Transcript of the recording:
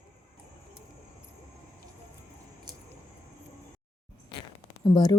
நம்ம.